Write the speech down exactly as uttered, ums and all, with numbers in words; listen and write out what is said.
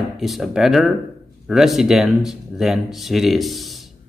Is a better residence than cities.